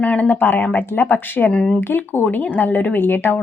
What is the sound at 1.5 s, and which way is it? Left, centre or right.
Speech, centre.